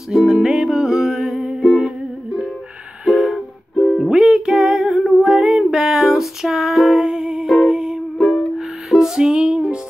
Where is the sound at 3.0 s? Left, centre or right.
Centre.